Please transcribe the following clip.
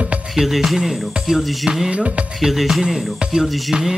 Rio de Janeiro, Rio de Janeiro, Rio de Janeiro, Rio de Janeiro.